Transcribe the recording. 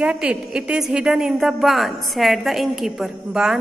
Get it, it is hidden in the barn, said the innkeeper. Barn.